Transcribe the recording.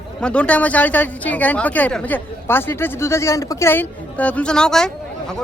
मग दोन टायमा 40 40ची गॅरंटी पक्की राहील, म्हणजे 5 लिटरची दुधाची गॅरंटी पक्की राहील. तर तुमचं नाव काय?